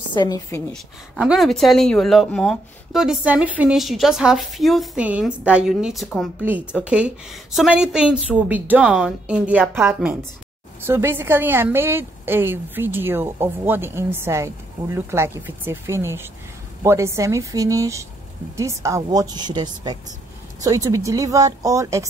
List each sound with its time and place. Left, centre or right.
0.1 s a woman's voice: centre
1.1 s a woman's voice: centre